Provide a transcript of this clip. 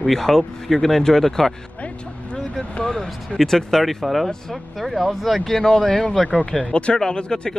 We hope you're going to enjoy the car. I took really good photos too. You took 30 photos? I took 30. I was getting all the angles, like, okay. Well, turn it off. Let's go take a